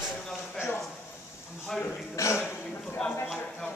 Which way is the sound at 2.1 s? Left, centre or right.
Left.